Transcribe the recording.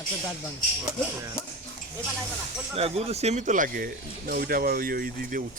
দাঁত ভাঙছে। না, গরু তো সেমই তো লাগে না, ওইটা আবার ওই দিক দিয়ে।